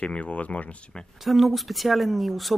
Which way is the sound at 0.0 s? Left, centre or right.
Left.